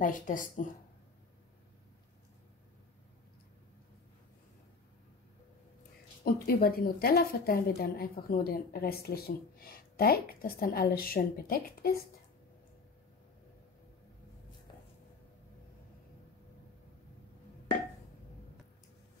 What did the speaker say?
Leichtesten. Und über die Nutella verteilen wir dann einfach nur den restlichen Teig, dass dann alles schön bedeckt ist.